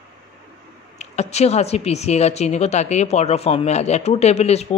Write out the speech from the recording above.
अच्छी खासी पीसिएगा चीनी को ताकि ये पाउडर फॉर्म में आ जाए। 2 टेबल स्पून।